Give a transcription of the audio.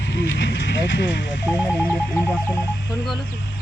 ఈ రైతు తీయంగానే ఏం చేస్తారు? కొనుగోలు.